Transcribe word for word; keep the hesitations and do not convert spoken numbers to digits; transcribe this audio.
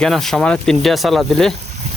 এখানে সমানে তিনটা চালা দিলে।